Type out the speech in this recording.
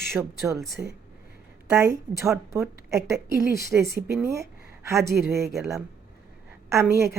উৎসব চলছে, তাই ঝটপট একটা ইলিশ রেসিপি নিয়ে হাজির হয়ে গেলাম। আমি এখানে।